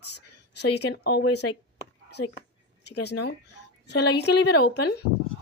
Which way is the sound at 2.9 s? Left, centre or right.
Left.